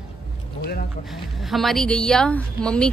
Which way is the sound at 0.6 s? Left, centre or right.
Left.